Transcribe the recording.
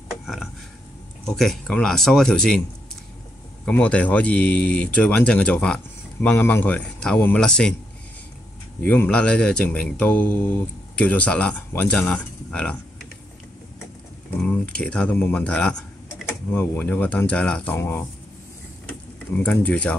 係啦。OK，咁嗱，收一條線，咁我哋可以最穩陣嘅做法，掹一掹佢，睇下會唔會甩先。如果唔甩咧，即係證明都叫做實啦，穩陣啦，係啦。咁其他都冇問題啦。咁啊換咗個燈仔啦，當我咁跟住就。